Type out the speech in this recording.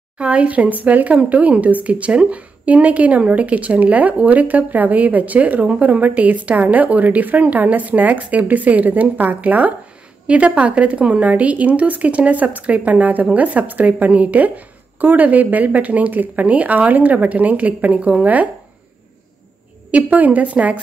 Hi friends, welcome to Indu's kitchen. இன்றைக்கி நம்மளோட கிச்சனில் ஒரு கப் ரவையை வச்சு ரொம்ப ரொம்ப டேஸ்டான ஒரு டிஃப்ரெண்ட்டான ஸ்நாக்ஸ் எப்படி செய்கிறதுன்னு பார்க்கலாம். இதை பார்க்குறதுக்கு முன்னாடி இந்துஸ் கிச்சனை சப்ஸ்கிரைப் பண்ணாதவங்க சப்ஸ்கிரைப் பண்ணிவிட்டு கூடவே பெல் பட்டனையும் கிளிக் பண்ணி ஆளுங்கிற பட்டனையும் கிளிக் பண்ணிக்கோங்க. இப்போ இந்த ஸ்நாக்ஸ்